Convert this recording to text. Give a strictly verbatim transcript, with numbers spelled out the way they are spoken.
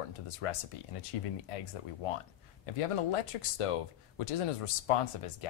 To this recipe in achieving the eggs that we want. If you have an electric stove, which isn't as responsive as gas,